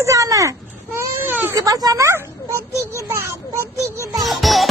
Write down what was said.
जाना है? किसके पास जाना है? पति के पास, पति के पास।